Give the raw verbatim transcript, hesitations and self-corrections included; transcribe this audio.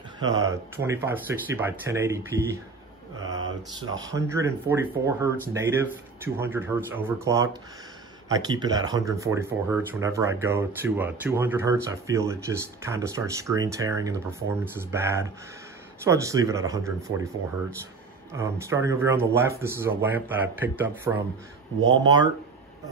Uh, twenty-five sixty by ten eighty p. Uh, it's a hundred forty-four hertz native, two hundred hertz overclocked. I keep it at a hundred forty-four hertz. Whenever I go to, uh, two hundred hertz, I feel it just kind of starts screen tearing and the performance is bad. So I just leave it at a hundred forty-four hertz. Um, starting over here on the left, this is a lamp that I picked up from Walmart.